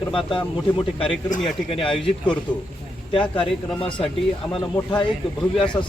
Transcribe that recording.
आता मोठे मोठे कार्यक्रम या ठिकाणी आयोजित करतो. त्या कार्यक्रमासाठी आम्हाला मोठा एक भव्य असा.